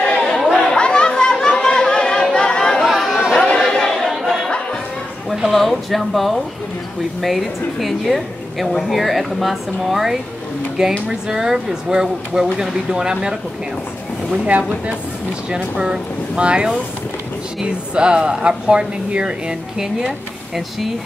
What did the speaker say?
Well, hello, Jumbo. We've made it to Kenya, and we're here at the Maasai Mara Game Reserve is where we're going to be doing our medical camps. And we have with us Miss Jennifer Miles. She's our partner here in Kenya, and she